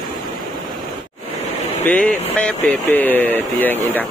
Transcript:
BPBB Dieng Indah.